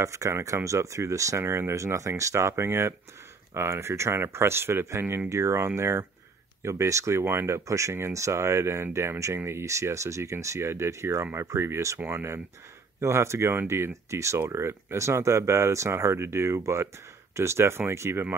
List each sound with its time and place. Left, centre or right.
0.0 s speech: right
1.4 s speech: right